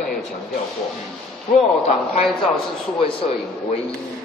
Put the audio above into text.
有强调过，若躺拍照是数位摄影唯一。